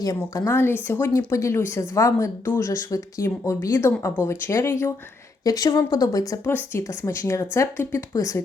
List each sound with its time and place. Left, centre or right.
0.3 s a woman's voice: left
1.3 s a woman's voice: left
5.4 s a woman's voice: left
6.1 s a woman's voice: left
6.5 s a woman's voice: left
6.8 s a woman's voice: left